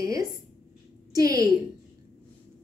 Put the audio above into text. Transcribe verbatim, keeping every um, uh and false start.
Is tail.